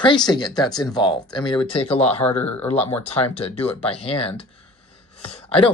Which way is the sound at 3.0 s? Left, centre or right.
Centre.